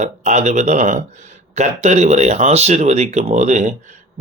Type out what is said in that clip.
ஆகவே தான் கர்த்தர் இவரை ஆசீர்வதிக்கும் போது.